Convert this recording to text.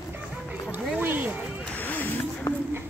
أبوي.